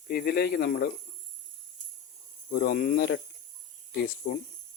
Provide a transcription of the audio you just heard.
ഇതിലേക്ക് നമ്മൾ ഒരു 1.5 ടീസ്പൂൺ.